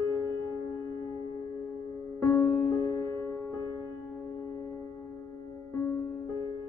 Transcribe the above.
(no speech)